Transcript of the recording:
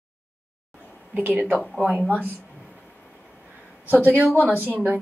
できると思います。卒業後の進路に。